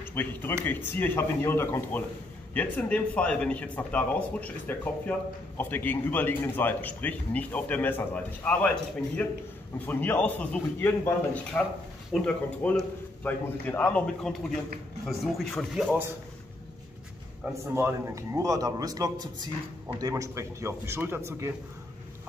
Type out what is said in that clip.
Sprich, ich drücke, ich ziehe, ich habe ihn hier unter Kontrolle. Jetzt in dem Fall, wenn ich jetzt nach da rausrutsche, ist der Kopf ja auf der gegenüberliegenden Seite, sprich nicht auf der Messerseite. Ich arbeite, ich bin hier und von hier aus versuche ich irgendwann, wenn ich kann, unter Kontrolle, vielleicht muss ich den Arm noch mit kontrollieren, versuche ich von hier aus ganz normal in den Kimura Double Wrist Lock zu ziehen und dementsprechend hier auf die Schulter zu gehen.